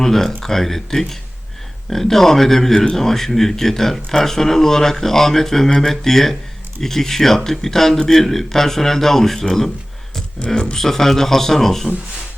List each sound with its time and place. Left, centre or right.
0.0 s a man's voice: centre
10.4 s speech: centre
10.8 s speech: centre